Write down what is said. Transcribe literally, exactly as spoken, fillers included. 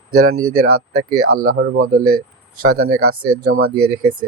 যারা নিজেদের আত্মাকে আল্লাহর বদলে শয়তানের কাছে জমা দিয়ে রেখেছে।